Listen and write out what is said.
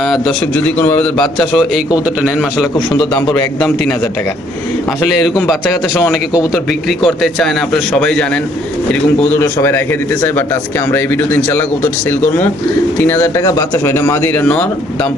দর্শক যদি কোনোভাবে বাচ্চা সহ এই কবুতরটা নেন মাশাআল্লাহ খুব সুন্দর দাম পড়বে একদম 3000 টাকা। আসলে এরকম বাচ্চা কাচ্চা সহ অনেকে কবুতর বিক্রি করতে চায় না, আপনারা সবাই জানেন, এরকম কবুতরগুলো সবাই রেখে দিতে চায়, বাট আজকে আমরা এই ভিডিওতে ইনশাআল্লাহ কবুতরটা সেল করবো 3000 টাকা বাচ্চা সহ। এটা মাদি, এটা নর, দাম।